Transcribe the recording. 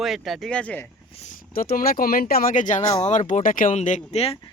এটা, ঠিক আছে? তো তোমরা কমেন্টে আমাকে জানাও আমার বউটা কেমন দেখতে।